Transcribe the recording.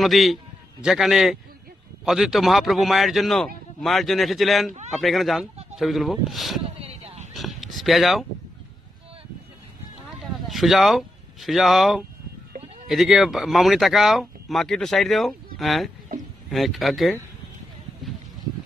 নদী, যেখানে অদ্বৈত মহাপ্রভু মায়ের জন্য এসেছিলেন। আপনি এখানে যান, ছবি তুলবো। স্পেয়া যাও, সুজাও, সুজা হও, এদিকে মামুনি তাকাও, মাকে একটু সাইড দেও। হ্যাঁ হ্যাঁ, ওকে।